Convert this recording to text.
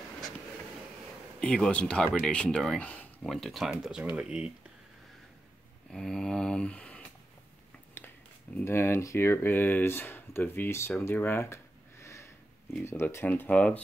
He goes into hibernation during winter time, doesn't really eat. And then here is the V70 rack. These are the 10 tubs.